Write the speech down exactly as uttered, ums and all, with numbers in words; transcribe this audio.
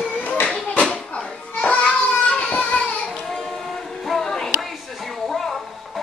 You only take gift cards. Run and race as you romp.